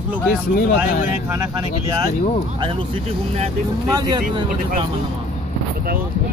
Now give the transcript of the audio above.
लोग आए हुए हैं खाना खाने के लिए। आज हम लोग सिटी घूमने आए, देख सकते हैं सिटी ऊपर दिखाओ, बताओ।